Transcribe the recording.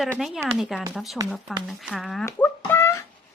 ารณญาณในการรับชมรับฟังนะคะ อุตตา